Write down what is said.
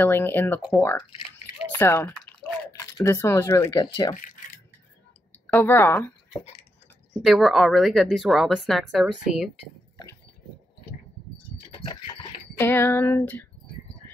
Filling in the core. So this one was really good too. Overall, they were all really good. These were all the snacks I received. And